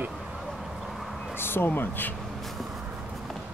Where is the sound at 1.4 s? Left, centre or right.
Left.